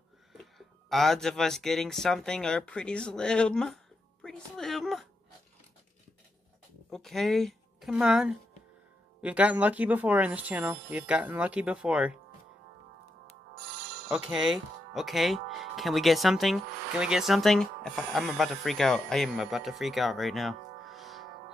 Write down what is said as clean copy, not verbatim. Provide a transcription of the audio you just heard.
Odds of us getting something are pretty slim. Pretty slim. Okay, come on. We've gotten lucky before on this channel. We've gotten lucky before. Okay, okay. Can we get something? Can we get something? I'm about to freak out. I am about to freak out right now.